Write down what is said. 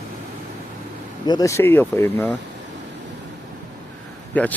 Ya da şey yapayım ya. Ya.